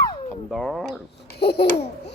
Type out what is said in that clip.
ทำได้